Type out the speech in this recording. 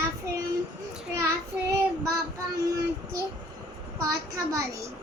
রাফের বাবা আমাকে কথা বলে।